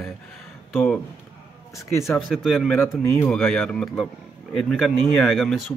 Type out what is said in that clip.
है। तो इसके हिसाब से तो यार मेरा तो नहीं होगा यार, मतलब एडमिट कार्ड नहीं आएगा। मैं।